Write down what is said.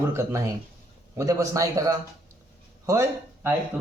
उरकत नाही. उद्यापासून ऐकता का? होय, ऐकतो.